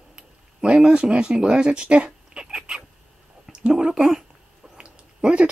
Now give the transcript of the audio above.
ございます。皆さんご挨拶して。のぼるくん。ご挨拶。